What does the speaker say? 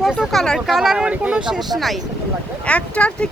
কত কালার, কালারের কোনো শেষ নাই। একটার থেকে।